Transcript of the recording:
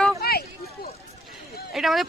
এটা আমাদের।